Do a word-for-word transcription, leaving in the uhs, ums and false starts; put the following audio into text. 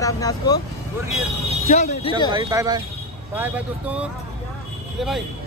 अविनाश को चल रहे, ठीक है भाई, bye bye bye bye दोस्तों। ले भाई।